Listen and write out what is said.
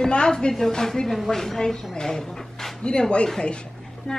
Miles get there because he been waiting patiently, Ava. You didn't wait patient.